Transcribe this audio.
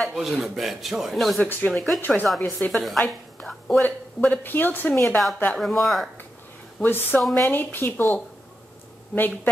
It wasn't a bad choice. And it was an extremely good choice, obviously. But what appealed to me about that remark was so many people make